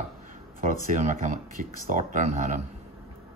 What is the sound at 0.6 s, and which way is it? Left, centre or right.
Speech, right.